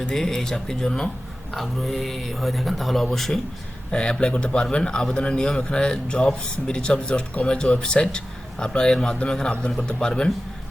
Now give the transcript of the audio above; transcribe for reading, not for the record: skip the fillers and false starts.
যদি এই চাকরির জন্য আগ্রহী হয়ে থাকেন তাহলে অবশ্যই অ্যাপ্লাই করতে পারবেন। আবেদনের নিয়ম এখানে jobsbdjobs.com এর যে ওয়েবসাইট, আপনারা এর মাধ্যমে এখানে আবেদন করতে পারবেন।